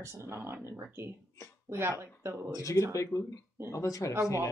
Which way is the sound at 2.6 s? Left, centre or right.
Left.